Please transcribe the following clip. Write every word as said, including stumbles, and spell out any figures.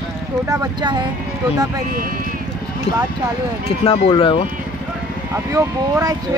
छोटा बच्चा है, तोतापरी है, उसकी बात चालू है। कितना बोल रहा है वो? अभी वो बोल रहा है छः।